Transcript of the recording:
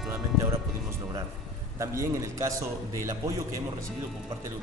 Afortunadamente ahora pudimos lograrlo. También en el caso del apoyo que hemos recibido por parte del